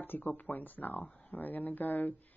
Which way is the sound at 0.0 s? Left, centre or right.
Left.